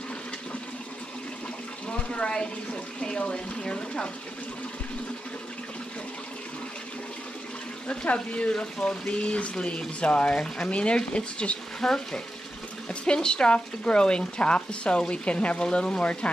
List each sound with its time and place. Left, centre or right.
1.9 s speech: left
7.9 s speech: left
11.8 s speech: centre